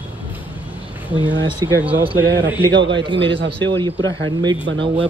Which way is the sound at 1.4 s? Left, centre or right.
Centre.